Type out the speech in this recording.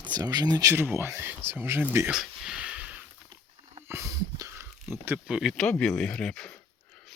Це вже не червоний, це вже білий. Ну, типу, і то білий гриб.